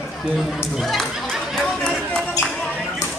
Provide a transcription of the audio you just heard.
Jersey number.